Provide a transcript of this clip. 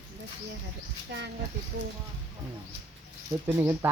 บ่เสียค่ะสร้างว่าติปู เฮ็ดตัวนี้จนตาย